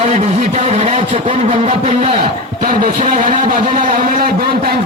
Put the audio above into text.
Digital घड्याळ चुकून बंद पडलं तर दुसऱ्या घड्याळ बाजूला लावलेलं दोन.